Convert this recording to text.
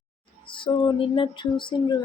So నిన్న చూసిండ్రు.